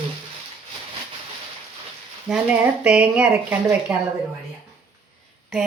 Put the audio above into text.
ഞാൻ തേങ്ങ അരക്കാണ്ട് വെക്കാനുള്ള പരിപാടിയാണ്.